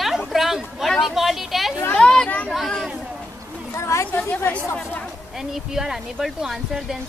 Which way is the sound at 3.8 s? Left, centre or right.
Left.